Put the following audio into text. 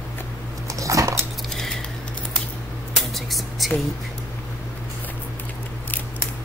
I'm gonna take some tape.